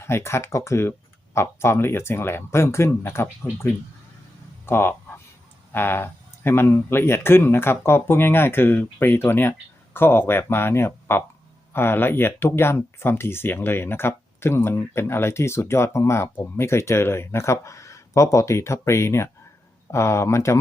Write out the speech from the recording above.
High Cut ก็คือปรับความละเอียดเสียงแหลมเพิ่มขึ้นนะครับ เพิ่มขึ้น ก็ ให้มันละเอียดขึ้นนะครับ ก็พูดง่าย ๆ คือ pre ตัวเนี้ยเขาออกแบบมาเนี่ยปรับ ละเอียดทุกย่านความถี่เสียงเลยนะครับ ซึ่งมันเป็นอะไรที่สุดยอดมากๆ ผมไม่เคยเจอเลยนะครับ เพราะปกติถ้า pre เนี่ย มันจะ